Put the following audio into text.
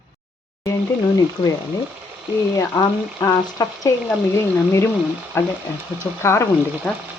అంటే నూనె ఎక్కువ వేయాలి. ఈ స్టఫ్ చేయంగా మిగిలిన మిరుము, అదే కొంచెం కారం ఉంది కదా.